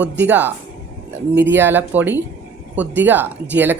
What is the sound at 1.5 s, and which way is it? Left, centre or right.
Speech, centre.